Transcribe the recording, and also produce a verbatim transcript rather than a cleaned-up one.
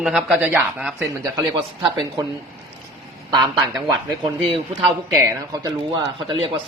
นะครับ ก็จะหยาบนะครับ เส้นมันจะเขาเรียกว่าถ้าเป็นคน ตามต่างจังหวัดหรือคนที่ผู้เฒ่าผู้แก่นะครับเขาจะรู้ว่าเขาจะเรียกว่า